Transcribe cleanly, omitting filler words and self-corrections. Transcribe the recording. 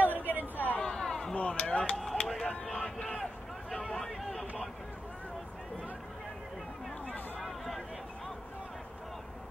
Let him get inside. Come on, Eric.